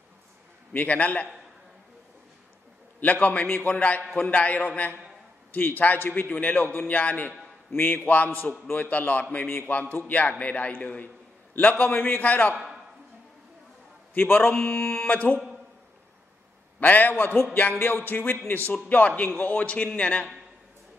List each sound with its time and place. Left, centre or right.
0.7 s a man's voice: left
3.0 s a man's voice: left
7.7 s a man's voice: left
12.5 s a sound: centre
14.1 s speech: left
16.8 s a man's voice: left